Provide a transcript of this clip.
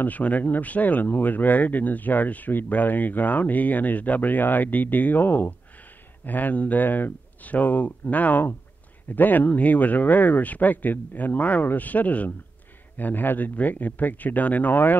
Swinnerton of Salem, who was buried in the Charter Street burying ground, he and his WIDDO. And so now, then he was a very respected and marvelous citizen, and had a picture done in oil.